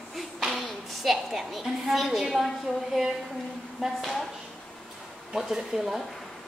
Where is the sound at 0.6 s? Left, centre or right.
Centre.